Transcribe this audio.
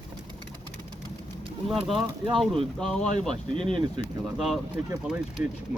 Bunlar daha yavru, daha havayı başlıyor. Yeni yeni söküyorlar. Daha teke falan hiçbir şey çıkmadı.